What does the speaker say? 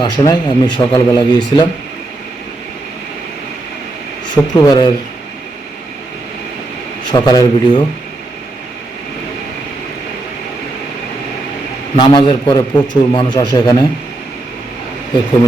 আসে নাই, আমি সকালবেলা গিয়েছিলাম। শুক্রবারের সকালের ভিডিও। নামাজের পরে প্রচুর মানুষ আসে এখানে।